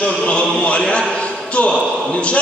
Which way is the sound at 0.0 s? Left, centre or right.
Centre.